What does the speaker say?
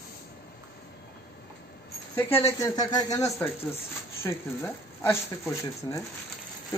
Tekerleklerini takarken nasıl takacağız? Şu şekilde. Açtık poşetini.